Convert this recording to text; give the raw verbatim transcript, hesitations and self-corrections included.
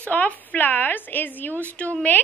Of flowers is used to make.